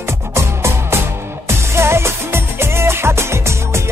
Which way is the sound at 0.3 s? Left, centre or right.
Right.